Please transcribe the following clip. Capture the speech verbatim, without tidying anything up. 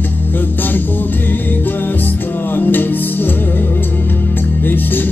Cantar comigo esta canção, encher.